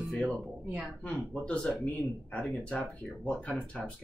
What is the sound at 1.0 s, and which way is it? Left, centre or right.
Speech, centre.